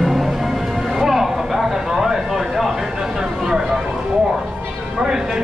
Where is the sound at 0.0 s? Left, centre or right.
Centre.